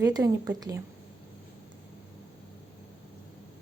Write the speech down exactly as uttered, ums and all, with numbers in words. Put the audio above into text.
Повітряні петлі.